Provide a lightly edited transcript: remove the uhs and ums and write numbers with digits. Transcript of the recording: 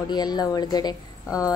ನೋಡಿ ಎಲ್ಲ ಒಳಗಡೆ.